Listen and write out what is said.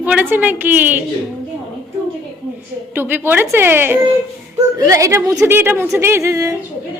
পড়েছে নাকি? টুপি পড়েছে? এটা মুছে দিয়ে, এটা মুছে দিয়ে।